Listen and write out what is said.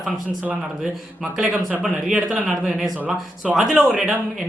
Functions எல்லாம் நடந்தது. மக்கள் இயக்கம் சார்பாக நிறைய இடத்துல நடந்ததுன்னே சொல்லலாம். ஸோ அதில் ஒரு இடம்.